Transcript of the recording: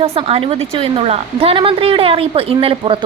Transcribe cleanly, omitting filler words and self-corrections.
അനുവദിച്ചു എന്നുള്ള ധനമന്ത്രിയുടെ അറിയിപ്പ് ഇന്നലെ പുറത്തു.